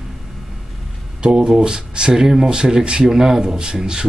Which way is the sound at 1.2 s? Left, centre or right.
Right.